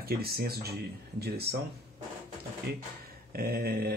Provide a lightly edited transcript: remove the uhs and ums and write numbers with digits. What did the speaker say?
Aquele senso de direção, ok?